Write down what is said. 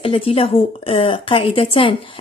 الذي له قاعدتان.